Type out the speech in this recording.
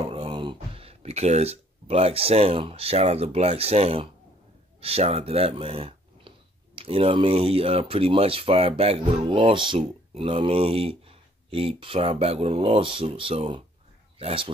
Because Blacc Sam, shout out to Blacc Sam, shout out to that man. You know what I mean? He pretty much fired back with a lawsuit. You know what I mean? He fired back with a lawsuit. So that's what's